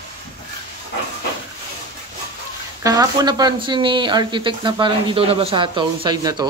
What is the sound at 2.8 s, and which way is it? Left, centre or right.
Speech, centre.